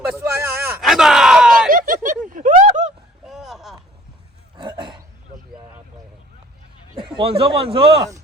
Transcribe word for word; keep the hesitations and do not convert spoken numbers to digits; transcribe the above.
બસો આયા આયા. એ બાય. પાંચસો પાંચસો.